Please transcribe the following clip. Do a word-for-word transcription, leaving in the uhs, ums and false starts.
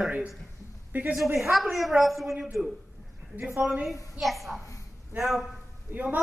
Married. Because you'll be happily ever after when you do. Do you follow me? Yes, Father. Now, your mother.